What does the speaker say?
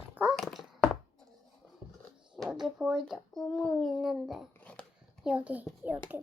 여기 보이죠? 구멍 있는데 여기.